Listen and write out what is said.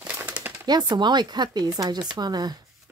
Yeah, so while I cut these, I just want to